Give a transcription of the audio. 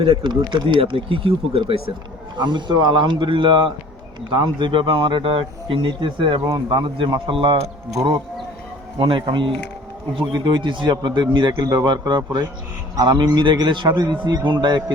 Miracle রুটটা দিয়ে আপনি কি কি উপকার পাইছেন? আমি তো আলহামদুলিল্লাহ ধান যেভাবে আমার এটা কিনেতেছে এবং ধানের যে মাসাল্লাহ গ্রোথ অনেক আমি উপকৃত হইতেছি আপনাদের মিরাকেল ব্যবহার করার পরে। আর আমি মিরাকেলের সাথে দিছি গুন্ডা 1 কেজি।